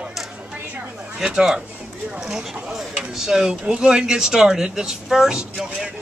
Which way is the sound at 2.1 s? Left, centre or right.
Centre.